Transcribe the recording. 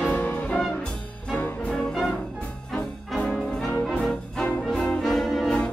(no speech)